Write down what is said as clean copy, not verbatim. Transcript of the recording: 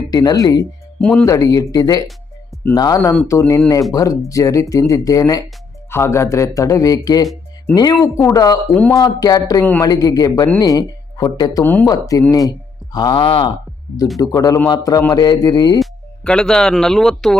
ನಿಟ್ಟಿನಲ್ಲಿ ಮುಂದಡಿಯಿಟ್ಟಿದೆ. ನಾನಂತೂ ನಿನ್ನೆ ಭರ್ಜರಿ ತಿಂದಿದ್ದೇನೆ. ಹಾಗಾದರೆ ತಡವೇಕೆ? ನೀವು ಕೂಡ ಉಮಾ ಕ್ಯಾಟ್ರಿಂಗ್ ಮಳಿಗೆಗೆ ಬನ್ನಿ, ಹೊಟ್ಟೆ ತುಂಬ ತಿನ್ನಿ. ಹಾಂ, ದುಡ್ಡು ಕೊಡಲು ಮಾತ್ರ ಮರೆಯದಿರಿ. ಕಳೆದ 40.